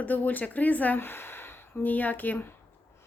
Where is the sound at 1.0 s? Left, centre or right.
Left.